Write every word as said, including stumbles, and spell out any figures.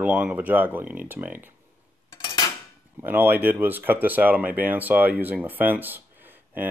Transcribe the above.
Long of a joggle you need to make. And all I did was cut this out on my bandsaw using the fence.